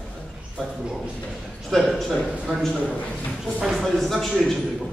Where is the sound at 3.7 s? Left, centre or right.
Centre.